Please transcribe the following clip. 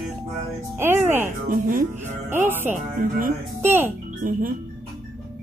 R. S. T.